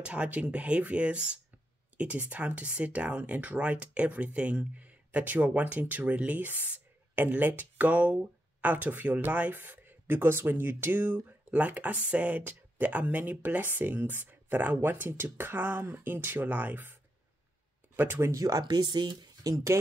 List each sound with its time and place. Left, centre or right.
0.0 s speech: centre; by 18.7 s right
18.7 s speech: right
19.4 s speech: right